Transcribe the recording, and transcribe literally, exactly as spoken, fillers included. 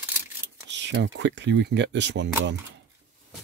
See how quickly we can get this one done.